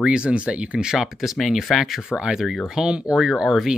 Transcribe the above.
Reasons that you can shop at this manufacturer for either your home or your RV.